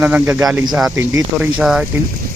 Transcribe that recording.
Na nanggagaling sa atin. Dito rin sa